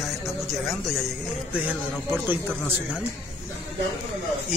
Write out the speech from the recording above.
Ya estamos llegando, ya llegué. Este es el aeropuerto internacional.